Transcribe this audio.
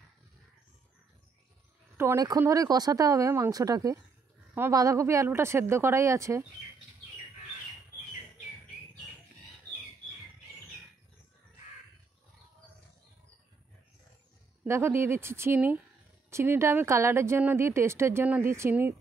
একটু অনেকক্ষণ ধরে কষাতে হবে মাংসটাকে। আমার বাঁধাকপি আলুটা সেদ্ধ করাই আছে। দেখো দিয়ে দিচ্ছি চিনি। চিনিটা আমি কালারের জন্য দিই, টেস্টের জন্য দিই। চিনি।